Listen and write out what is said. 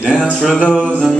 Dance for those.